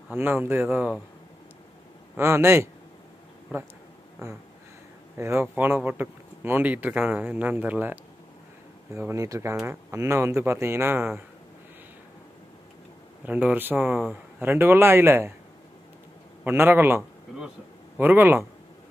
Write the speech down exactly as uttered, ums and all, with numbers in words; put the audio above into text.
அண்ணன் வந்து ஏதோ ஆ அண்ணே கூட ஆ ஏதோ ஃபோனை போட்டு நோண்டிக்கிட்டு இருக்காங்க, என்னன்னு தெரில, ஏதோ பண்ணிகிட்ருக்காங்க. அண்ணன் வந்து பார்த்தீங்கன்னா ரெண்டு வருஷம் ரெண்டு கொல்லம் ஆகல, ஒன்றரை கொல்லம், ஒரு கொல்லம்.